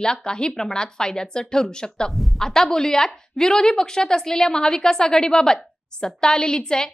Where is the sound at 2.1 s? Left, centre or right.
Centre.